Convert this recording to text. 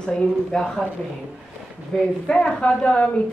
נמצאים באחת מהן. וזה אחד.